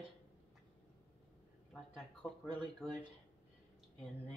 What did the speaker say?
Let that cook really good. And